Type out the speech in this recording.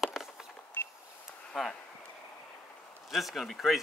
All right. This is going to be crazy.